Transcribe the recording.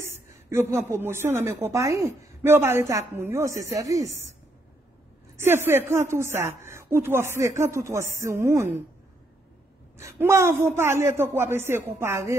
Yo pran pwomosyon nan men konpayi. Men yo pa rete ak moun yo, se sèvis. Se frekant ou sa. Ou twò frekant, ou twò soumoun. Mwen anvan w pale tankou w ap eseye konpare.